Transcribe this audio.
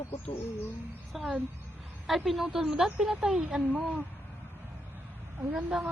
Ko to, oh. Saan? Ay, pinutol mo. Dapat pinatahian mo. Ang ganda nga.